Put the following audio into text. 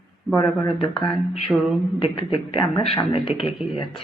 বড় বড় দোকান, শোরুম দেখতে দেখতে আমরা সামনের দিকে এগিয়ে যাচ্ছি।